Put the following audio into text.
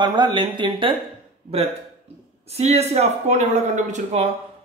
Formula length into breadth. CSA of cone எவ்வளோ கண்டுபிடிச்சிருக்கோம்?